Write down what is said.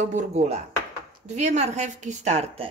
Burgula. Dwie marchewki starte.